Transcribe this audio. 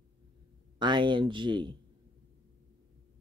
ING.